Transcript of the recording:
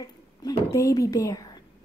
My baby bear.